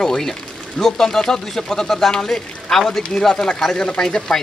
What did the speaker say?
होइन। लोकतन्त्र छ, 275 जनाले आवधिक निर्वाचनलाई खारेज गर्न पाइन्छ।